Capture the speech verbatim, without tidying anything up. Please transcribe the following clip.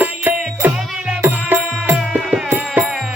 கோவிலம்மா.